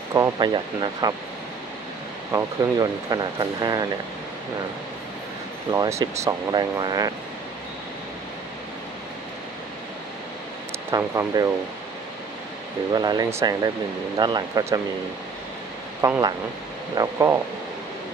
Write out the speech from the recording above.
ก็ประหยัดนะครับ เพราะเครื่องยนต์ขนาด 1,500 เนี่ย 112 แรงม้า ทำความเร็ว หรือเวลาเร่งแซงได้เป็นด้านหลังก็จะมี กล้องหลังแล้วก็